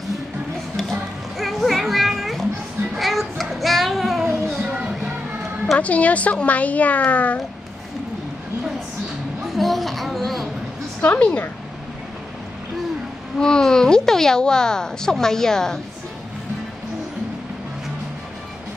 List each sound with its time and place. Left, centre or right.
1.4 s children playing: centre
3.0 s child singing: centre
4.6 s music: right
5.8 s a child's voice: left
9.5 s a sound: centre
11.0 s a child's voice: left
13.4 s speech: centre